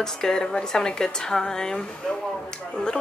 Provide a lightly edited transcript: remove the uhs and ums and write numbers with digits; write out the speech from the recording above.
Looks good. Everybody's having a good time. A little